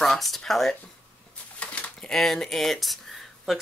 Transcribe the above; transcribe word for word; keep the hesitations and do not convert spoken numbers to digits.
Frost palette, and it looks